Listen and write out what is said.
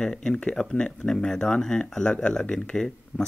इनके अपने अपने मैदान हैं, अलग अलग इनके।